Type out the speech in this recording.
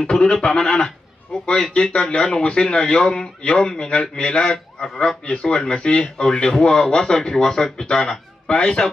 Pudu paman ana. هو كويس جدا لأنه وصلنا اليوم يوم من ميلاد الرب يسوع المسيح، أو اللي هو وصل في وسط بتاعنا. Fa isa.